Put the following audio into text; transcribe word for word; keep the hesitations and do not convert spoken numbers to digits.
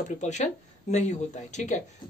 Repulsion नहीं होता है, ठीक है।